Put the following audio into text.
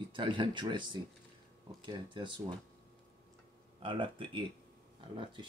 Italian dressing. Okay, that's one. I like to eat. I like to.